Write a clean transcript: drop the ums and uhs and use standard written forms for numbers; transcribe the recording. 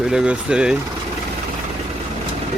Şöyle göstereyim.